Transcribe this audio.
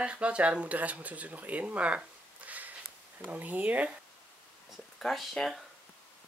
Blad. Ja, de rest moet er natuurlijk nog in, maar... En dan hier is het kastje.